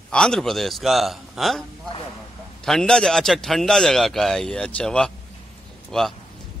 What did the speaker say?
आंध्र प्रदेश का। हाँ, ठंडा जगह। अच्छा, ठंडा जगह का है ये। अच्छा, वाह वाह।